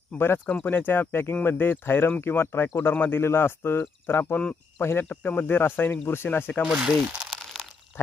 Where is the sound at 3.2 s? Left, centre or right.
Left.